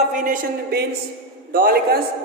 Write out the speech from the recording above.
Venation beans, Dolichos.